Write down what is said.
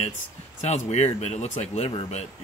It sounds weird, but it looks like liver, but